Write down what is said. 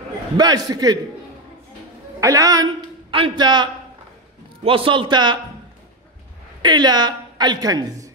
بس كده. الآن أنت وصلت إلى الكنز.